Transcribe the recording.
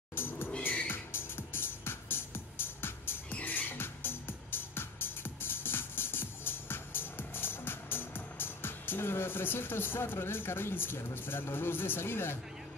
Número 304 en el carril izquierdo, esperando luz de salida.